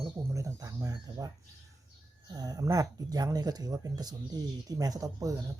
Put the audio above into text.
รภูมิอะไรต่างๆมา แต่ว่า อำนาจหยุดยั้งนี่ก็ถือว่าเป็นกระสุนที่ man stopper นะครับ.